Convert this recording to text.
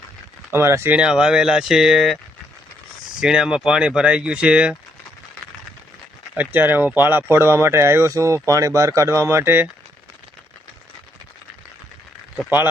અમારા સીણ્યા વાવેલા છે, સીણામાં પાણી ભરાઈ ગયું છે. અત્યારે હું પાળા ફોડવા માટે આવ્યો છું, પાણી બહાર કાઢવા માટે. તો પાળા.